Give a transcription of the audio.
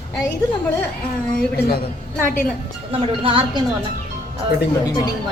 ഇത് നമ്മൾ ഇവിടുന്ന് നാട്ടിൽ നിന്ന്, നമ്മുടെ ഇവിടുന്ന് ആർക്കെന്ന് പറഞ്ഞ വെഡിങ്.